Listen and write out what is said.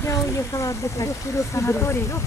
Я уехала отдыхать в санаторий.